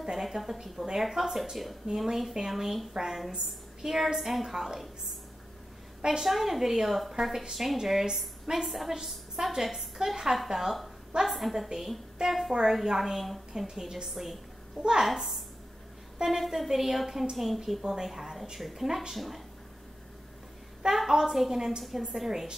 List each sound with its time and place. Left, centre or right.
0.0 s a woman's voice: centre
6.2 s a woman's voice: centre
16.3 s a woman's voice: centre
20.9 s a woman's voice: centre